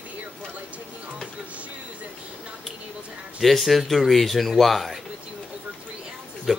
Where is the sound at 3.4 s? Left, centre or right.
Centre.